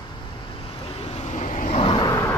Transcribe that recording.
(no speech)